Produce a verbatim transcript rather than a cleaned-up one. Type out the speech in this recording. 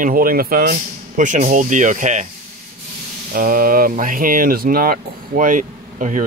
And holding the phone, push and hold the okay. Uh, my hand is not quite, oh, here.